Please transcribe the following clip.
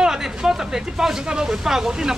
内底一包10块，这包上到尾卖150，这两。